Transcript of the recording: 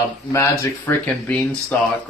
Magic freaking beanstalk.